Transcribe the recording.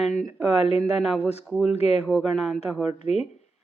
And ಅಲ್ಲಿಂದ ನಾವು ಸ್ಕೂಲ್ಗೆ ಹೋಗೋಣ ಅಂತ ಹೊರಟ್ವಿ.